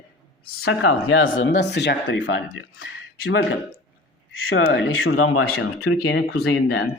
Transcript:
Sakal yazdığımda sıcaktır ifade ediyor. Şimdi bakın şöyle şuradan başlayalım. Türkiye'nin kuzeyinden.